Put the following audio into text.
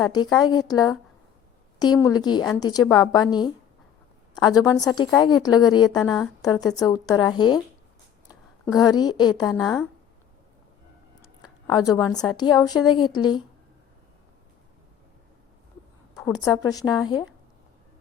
साठी काय घेतलं? ती मुलगी आणि तिचे बाबांनी आजोबांसाठी काय घेतलं घरी येताना? तर त्याचं उत्तर आहे, घरी येताना आजोबांसाठी औषधे घेतली. पुढचा प्रश्न आहे.